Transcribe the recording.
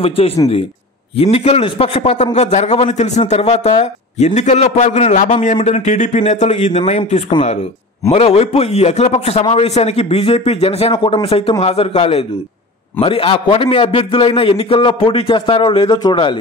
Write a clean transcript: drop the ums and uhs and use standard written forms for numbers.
వచ్చేసింది. ఎన్నికలు నిష్పక్షపాతంగా జరగవని తెలిసిన తర్వాత ఎన్నికల్లో పాల్గొనే లాభం ఏమిటని టీడీపీ నేతలు ఈ నిర్ణయం తీసుకున్నారు. మరోవైపు ఈ అఖిలపక్ష సమావేశానికి బీజేపీ జనసేన కూటమి సైతం హాజరు కాలేదు. మరి ఆ కూటమి అభ్యర్థులైన ఎన్నికల్లో పోటీ చేస్తారో లేదో చూడాలి.